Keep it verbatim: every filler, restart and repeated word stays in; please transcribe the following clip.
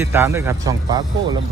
ติดตามด้วยครับช่องปาโก้ลำ